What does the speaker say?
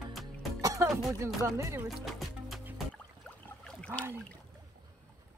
Будем заныривать. Блин.